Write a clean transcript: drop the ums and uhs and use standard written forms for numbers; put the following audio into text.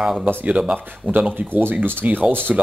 Was ihr da macht und dann noch die große Industrie rauszulassen.